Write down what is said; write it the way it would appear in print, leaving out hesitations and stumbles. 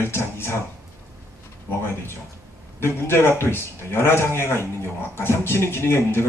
10잔 이상 먹어야 되죠. 근데 문제가 또 있습니다. 연하장애가 있는 경우, 아까 삼키는 기능에 문제가